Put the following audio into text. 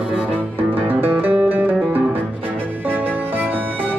(no speech)